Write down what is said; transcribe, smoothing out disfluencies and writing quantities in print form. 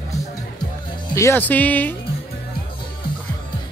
Y así.